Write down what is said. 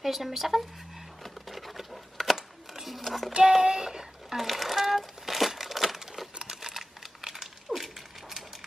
Page number 7. Today I have